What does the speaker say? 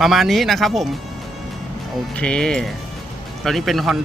ประมาณนี้นะครับผม โอเค ตอนนี้เป็น Honda.